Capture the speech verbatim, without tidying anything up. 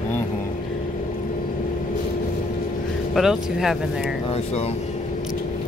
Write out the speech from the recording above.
Mm-hmm. What else you have in there? All right, so.